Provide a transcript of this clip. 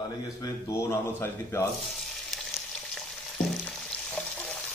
डालेंगे इसमें 2 normal size के प्याज।